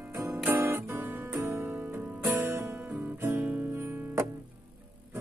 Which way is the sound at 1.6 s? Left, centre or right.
Right.